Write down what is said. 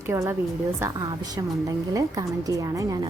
ഒക്കെയുള്ള വീഡിയോസ് ആവശ്യമുണ്ടെങ്കിൽ കമൻറ്റ് ചെയ്യുകയാണെങ്കിൽ ഞാൻ.